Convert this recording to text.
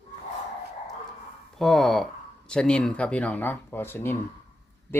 พ่อชนินครับพี่น้องเนาะพ่อชนิน